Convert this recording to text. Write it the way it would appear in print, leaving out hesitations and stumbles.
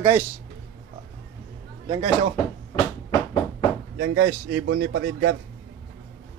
Guys. Yan guys, oh. Yan guys, ibon ni Pare Edgar.